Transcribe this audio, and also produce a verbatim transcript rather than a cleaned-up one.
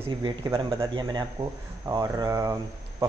Wait के बारे में बता दिया मैंने आपको और।